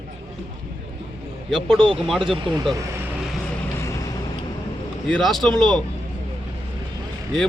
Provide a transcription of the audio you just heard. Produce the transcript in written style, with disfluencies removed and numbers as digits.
ఎప్పుడూ ఒక మాట చెబుతూ ఉంటారు, ఈ రాష్ట్రంలో ఏ